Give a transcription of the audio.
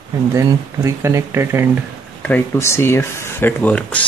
And then reconnect it and try to see if it works.